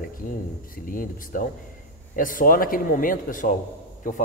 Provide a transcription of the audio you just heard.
Aqui, cilindro, pistão. É só naquele momento, pessoal, que eu